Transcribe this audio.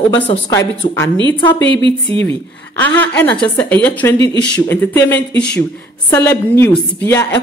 Wobɛ subscribe to Anita Baby TV. Aha ɛna kyerɛ sɛ ɛyɛ trending issue, entertainment issue, celeb news bia.